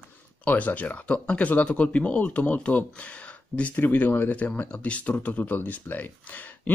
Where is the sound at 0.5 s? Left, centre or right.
Centre.